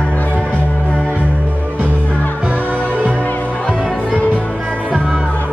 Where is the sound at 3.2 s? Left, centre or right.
Left; by 4.1 s centre.